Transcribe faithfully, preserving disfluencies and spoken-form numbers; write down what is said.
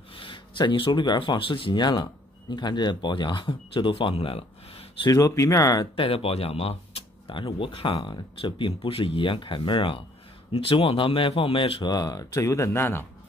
在你手里边放十七年了，你看这包浆，这都放出来了。虽说币面带点包浆嘛，但是我看啊，这并不是一眼开门啊。你指望他买房买车，这有点难呐。